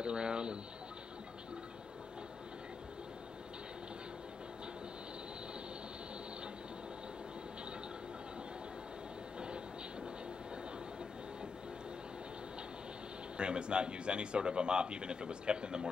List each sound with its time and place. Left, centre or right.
0.0 s speech: right
13.4 s speech: right